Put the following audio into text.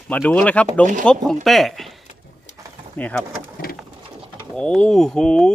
มาดูเลยครับ ดงกบของแต้ นี่ครับ โอ้โห